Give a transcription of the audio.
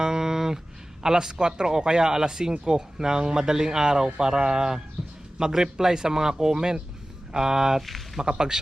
Alas 4 o kaya alas 5 ng madaling araw para mag-reply sa mga comment at makapag.